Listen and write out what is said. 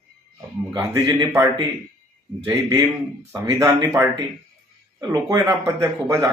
ગાંધીજીની પાર્ટી, જય ભીમ, સંવિધાનની પાર્ટી, લોકો એના પ્રત્યે ખૂબ જ.